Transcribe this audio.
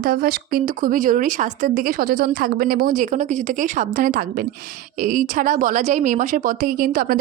খাদ্যাভ্যাস কিন্তু খুবই জরুরি। স্বাস্থ্যের দিকে সচেতন থাকবেন এবং যে কোনো কিছু থেকেই সাবধানে থাকবেন। এই ছাড়া বলা যায় মে মাসের পর থেকে কিন্তু আপনাদের।